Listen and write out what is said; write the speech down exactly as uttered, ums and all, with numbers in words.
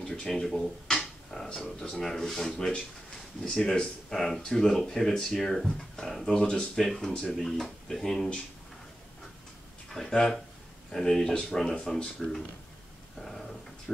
Interchangeable, uh, so it doesn't matter which one's which. You see there's um, two little pivots here. Uh, those will just fit into the, the hinge like that, and then you just run a thumb screw uh, through.